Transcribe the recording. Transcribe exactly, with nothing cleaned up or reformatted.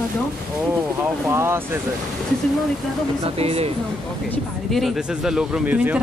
Oh, how fast is it? कितना तेज है। Okay. So this is the Louvre Museum.